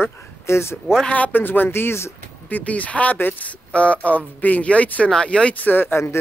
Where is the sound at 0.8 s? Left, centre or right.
Centre.